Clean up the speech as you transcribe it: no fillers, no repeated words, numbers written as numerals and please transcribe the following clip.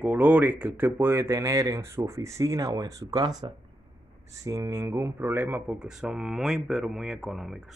Colores que usted puede tener en su oficina o en su casa sin ningún problema porque son muy pero muy económicos.